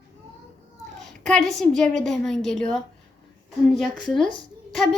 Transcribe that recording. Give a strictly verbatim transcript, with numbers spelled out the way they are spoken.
Kardeşim Cemre de hemen geliyor. Tanıyacaksınız. Tabii.